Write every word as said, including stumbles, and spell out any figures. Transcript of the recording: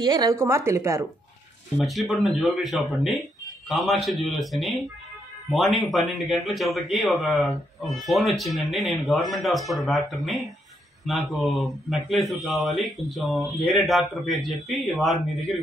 రవికుమార్ తెలిపారు. Machilipatnam jewellery shop అండి, Kamakshi jewellers అని. మార్నింగ్ పన్నెండు గంటల చివరికి ఒక ఒక ఫోన్ వచ్చిందండి. నేను గవర్నమెంట్ హాస్పిటల్ డాక్టర్ని, నాకు నెక్లెస్లు కావాలి, కొంచెం వేరే డాక్టర్ పేరు చెప్పి వారు మీ దగ్గర.